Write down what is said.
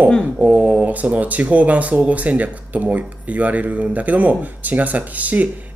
も、その地方版総合戦略とも言われるんだけども、茅ヶ崎市、